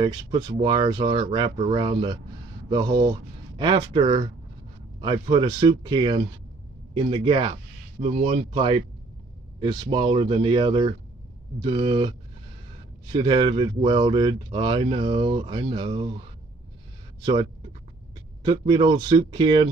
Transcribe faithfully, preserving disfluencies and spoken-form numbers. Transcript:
Put some wires on it, wrap it around the, the hole. After I put a soup can in the gap. The one pipe is smaller than the other. Duh. Should have it welded. I know, I know. So I took me an old soup can.